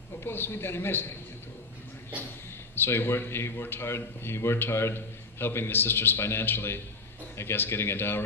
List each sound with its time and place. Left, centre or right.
0.2 s a man's voice: left
2.7 s a man's voice: left